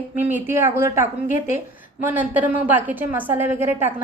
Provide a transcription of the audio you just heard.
मी मेथी अगोदर टाकून घेते, मग नंतर मग बाकीचे मसाले वगैरे टाकणार.